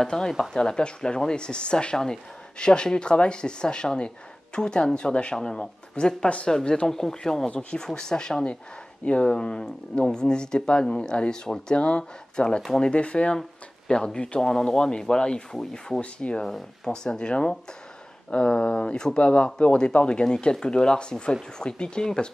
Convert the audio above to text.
Matin et partir à la plage toute la journée. C'est s'acharner. Chercher du travail, c'est s'acharner. Tout est une histoire d'acharnement. Vous n'êtes pas seul, vous êtes en concurrence, donc il faut s'acharner. Donc vous n'hésitez pas à aller sur le terrain, faire la tournée des fermes, perdre du temps à un endroit, mais voilà, il faut aussi penser intelligemment. Il ne faut pas avoir peur au départ de gagner quelques dollars si vous faites du fruit picking, parce